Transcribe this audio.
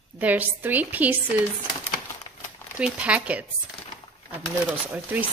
There's three pieces, three packets of noodles, or three